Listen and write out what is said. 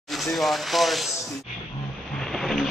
Two on course.